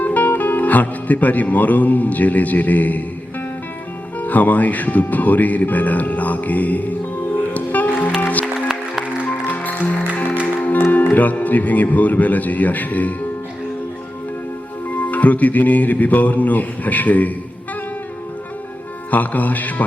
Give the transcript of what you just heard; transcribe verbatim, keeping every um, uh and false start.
হাঁটতে পারি মরণ জেলে জেলে, আমায় শুধু ভোরের বেলা লাগে। রাত্রি ভেঙে ভোরবেলা যেই আসে, প্রতিদিনের বিবর্ণ অভ্যাসে আকাশ।